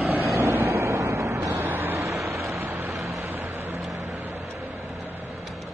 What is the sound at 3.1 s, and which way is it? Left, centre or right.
Vehicle, right.